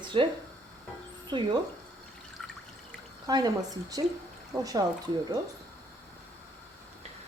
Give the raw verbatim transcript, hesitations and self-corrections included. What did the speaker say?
Litre suyu kaynaması için boşaltıyoruz.